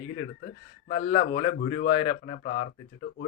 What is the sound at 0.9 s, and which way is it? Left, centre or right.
Speech, left.